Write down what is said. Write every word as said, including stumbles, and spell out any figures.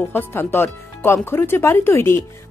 হস্তান্তর, কম খরচে বাড়ি তৈরি।